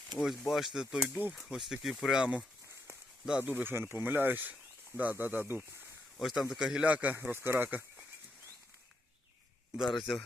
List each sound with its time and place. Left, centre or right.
0.2 s speech: centre
3.4 s speech: right
6.1 s speech: centre; by 7.9 s right
9.8 s speech: centre